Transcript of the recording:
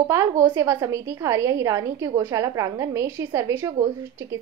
गोपाल गौ सेवा समिति खारिया हिरानी की गौशाला प्रांगण में श्री सर्वेश्वर गौ चिकित्सा।